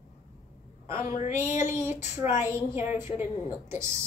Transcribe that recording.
I'm really trying here if you didn't notice.